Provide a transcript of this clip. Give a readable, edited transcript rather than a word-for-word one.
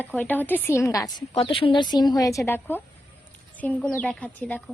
দেখো এটা হচ্ছে সিম গাছ, কত সুন্দর সিম হয়েছে দেখো, সিমগুলো দেখাচ্ছি দেখো।